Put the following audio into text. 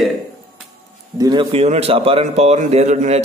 దీని యొక్క units apparent పవర్ని దేనితో డినోట్?